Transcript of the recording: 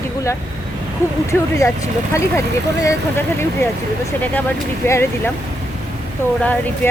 Particular খুব উঠে উঠে যাচ্ছিলো, খালি খালি যে কোনো জায়গায় খোঁচা খালি উঠে যাচ্ছিলো। তো সেটাকে আবার একটু রিপেয়ারে দিলাম, তো ওরা রিপেয়ার।